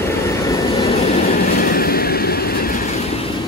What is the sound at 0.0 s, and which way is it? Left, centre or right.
Vehicle, centre.